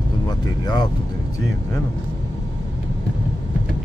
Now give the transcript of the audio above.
Tudo material, tudo direitinho, tá vendo?